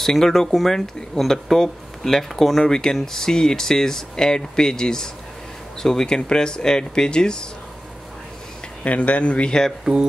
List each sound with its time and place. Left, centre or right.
0.0 s speech: centre
8.8 s speech: left
9.9 s speech: centre